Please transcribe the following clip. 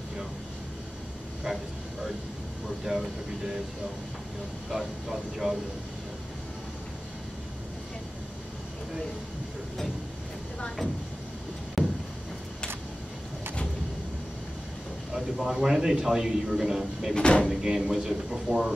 You know, practiced or worked out every day, so got the job done. So. Okay. Devon. Devon, when did they tell you you were going to maybe join the game? Was it before